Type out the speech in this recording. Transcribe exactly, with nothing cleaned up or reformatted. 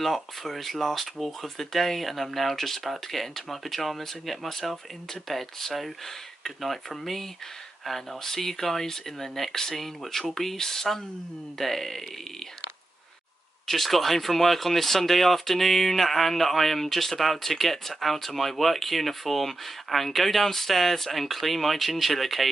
Lock for his last walk of the day, and I'm now just about to get into my pyjamas and get myself into bed. So good night from me, and I'll see you guys in the next scene, which will be Sunday. Just got home from work on this Sunday afternoon, and I am just about to get out of my work uniform and go downstairs and clean my chinchilla cage.